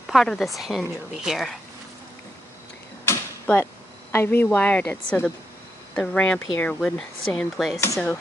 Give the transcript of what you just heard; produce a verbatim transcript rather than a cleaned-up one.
Part of this hinge over here. But I rewired it so the, the ramp here would stay in place, so.